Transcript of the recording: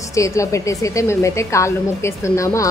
చేతిలో పెట్టేసి అయితే మేమైతే కాళ్ళు మొక్కేస్తున్నాము.